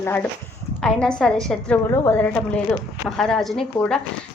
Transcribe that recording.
అయినా సరే శత్రువులు వదలటం లేదు. మహారాజుని కూడా.